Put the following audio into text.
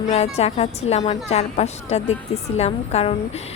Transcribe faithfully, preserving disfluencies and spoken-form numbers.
আমরা চা খাচ্ছিলাম আর চারপাশটা দেখতেছিলাম, কারণ।